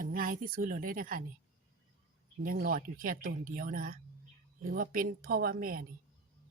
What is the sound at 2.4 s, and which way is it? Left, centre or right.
A woman's voice, right.